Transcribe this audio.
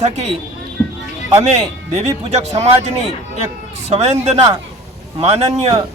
થકી અમે દેવી પૂજક સમાજની એક સંવેદના માનનીય.